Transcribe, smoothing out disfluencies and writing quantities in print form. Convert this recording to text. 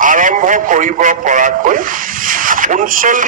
আৰম্ভ কৰিব পৰাকৈ 39।